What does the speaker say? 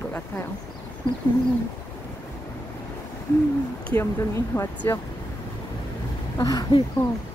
것 같아요. 귀염둥이 왔죠? 아이고.